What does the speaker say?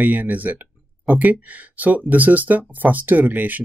Y and Z. Okay, so this is the first relation.